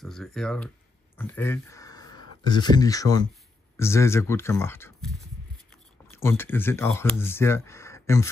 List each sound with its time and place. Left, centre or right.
0.0 s speech: centre
6.0 s speech: centre